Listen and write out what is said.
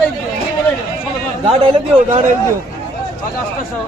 দা ডাইলে দিও, দা ডাইলে দিও।